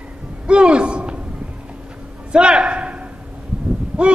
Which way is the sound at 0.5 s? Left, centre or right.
Right.